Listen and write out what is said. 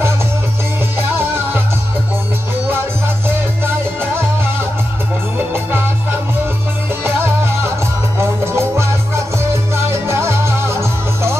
বন্ধু আর কাছে চাইয়া, বন্ধু কাকা মুছিয়া, বন্ধু আর কাছে চাইয়া।